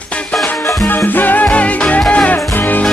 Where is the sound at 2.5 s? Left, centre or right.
Left.